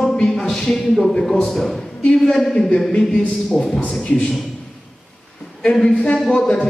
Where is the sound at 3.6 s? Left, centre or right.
Centre.